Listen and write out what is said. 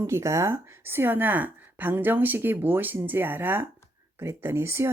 기가 수연아, 방정식이 무엇인지 알아? 그랬더니 수연.